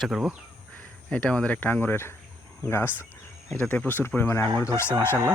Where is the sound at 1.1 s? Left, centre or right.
Centre; by 2.9 s left.